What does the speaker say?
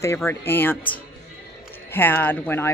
Favorite aunt had when I